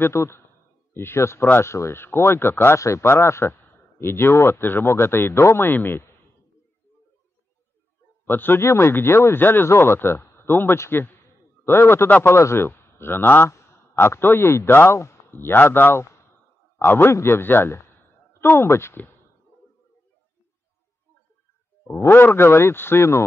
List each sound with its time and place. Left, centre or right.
0.0 s speech: left
8.3 s a man's voice: left
21.9 s speech: left